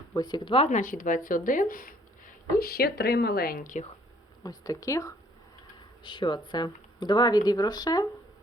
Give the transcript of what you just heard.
Ось їх два, значить 21. І ще три маленьких. Ось таких. Що це? Два від Yves Rocher.